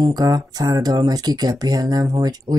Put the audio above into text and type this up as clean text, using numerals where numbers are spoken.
Munka fáradalmait ki kell pihennem, hogy